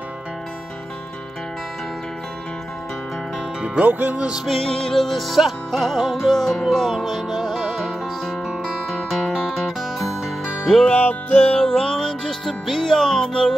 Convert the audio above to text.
You've broken the speed of the sound of loneliness. You're out there running just to be on the